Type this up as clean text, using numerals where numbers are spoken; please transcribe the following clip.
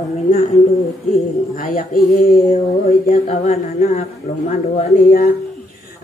Mina andu cing hayak iye oi ja kawan anak lumanduan iya.